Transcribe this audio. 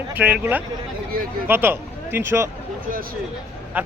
ট্রেগুলা কত? 300। আর।